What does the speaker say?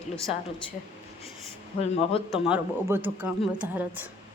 એટલું સારું છે. હોલમાં હોત તો મારું બહુ બધું કામ વધારત.